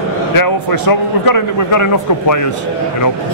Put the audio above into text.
Yeah, hopefully so. We've got enough good players, you know.